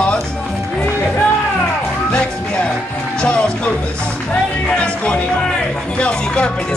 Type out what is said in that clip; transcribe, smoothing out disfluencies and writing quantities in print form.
Next we have Charles Copus escorting Kelsey Carpenter.